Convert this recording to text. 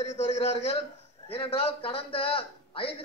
தெரிவித்து வருகிறார்கள். ஏனென்றால் கடந்த 5